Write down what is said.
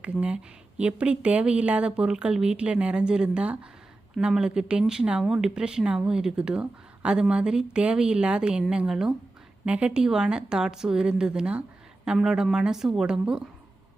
இருக்குங்க. எப்படி தேவையில்லாத பொருட்கள் வீட்டில் நிறைஞ்சிருந்தால் நம்மளுக்கு டென்ஷனாகவும் டிப்ரெஷனாகவும் இருக்குதோ, அது மாதிரி தேவையில்லாத எண்ணங்களும் நெகட்டிவான தாட்ஸும் இருந்ததுன்னா நம்மளோட மனசும் உடம்பும்.